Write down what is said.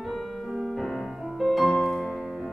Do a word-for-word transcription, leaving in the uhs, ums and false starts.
(no speech)